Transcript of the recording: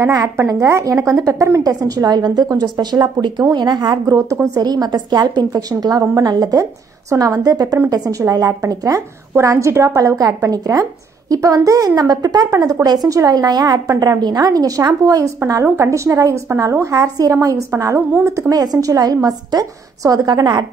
Add பண்ணுங்கள். எனக்கு வந்து peppermint essential oil வந்து கொஞ்சம் ஸ்பெஷலாக பிடிக்கும். ஏன்னா ஹேர் க்ரோத்துக்கும் சரி மற்ற ஸ்கேல்ப் இன்ஃபெக்ஷனுக்குலாம் ரொம்ப நல்லது. ஸோ நான் வந்து peppermint essential oil add பண்ணிக்கிறேன். ஒரு 5 ட்ராப் அளவுக்கு ஆட் பண்ணிக்கிறேன். இப்போ வந்து நம்ம ப்ரிப்பேர் பண்ணது கூட எசென்ஷியல் ஆயில் நான் ஏன் ஆட் பண்ணுறேன் அப்படின்னா, நீங்கள் ஷாம்புவாக யூஸ் பண்ணாலும் கண்டிஷனராக யூஸ் பண்ணாலும் ஹேர் சீரமாக யூஸ் பண்ணாலும் மூணுத்துக்குமே essential oil must. So அதுக்காக நான் ஆட்